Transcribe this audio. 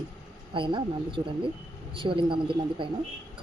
పైన నంది చూడండి, శివలింగం ఉంది నంది పైన.